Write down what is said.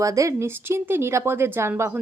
নিশ্চিন্তে নিরাপদে যানবাহন।